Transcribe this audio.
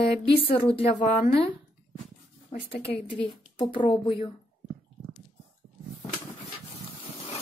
Бісеру для ванни. Ось таких дві попробую.